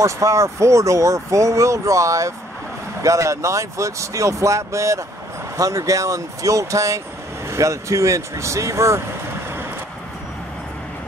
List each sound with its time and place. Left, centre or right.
0.0 s speech: right